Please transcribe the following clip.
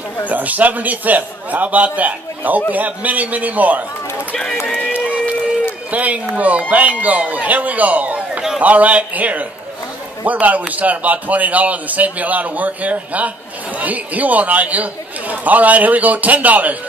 Our 75th. How about that? I hope we have many, many more. Bingo, bango, here we go. All right, here. What about if we start about $20 and save me a lot of work here, huh? He won't argue. All right, here we go, $10.